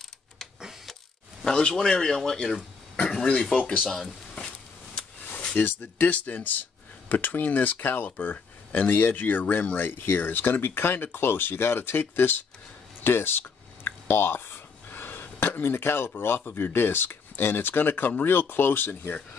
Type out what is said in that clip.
Now there's one area I want you to really focus on, is the distance between this caliper and the edge of your rim right here. It's going to be kind of close. You got to take this disc off. I mean the caliper off of your disc, and it's going to come real close in here.